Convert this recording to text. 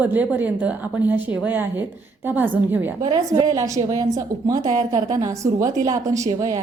बदलेपर्यंत आपण ह्या शेवया आहेत त्या भाजून घेऊया. बऱ्याच वेळेला शेवयांचा उपमा तयार करताना सुरुवातीला आपण शेवया